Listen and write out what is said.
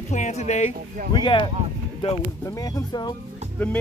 Plan today. We got the man himself, the man.